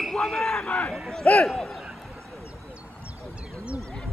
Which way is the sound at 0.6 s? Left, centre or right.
Left.